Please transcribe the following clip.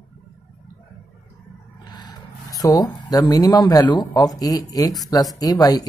So the minimum value of ax plus ay.